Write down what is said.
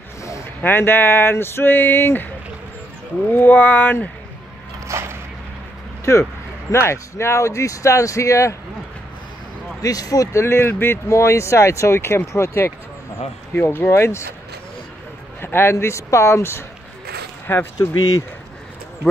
And then swing. 1, 2. Nice. Now this stance here, this foot a little bit more inside so you can protect your groins. And these palms have to be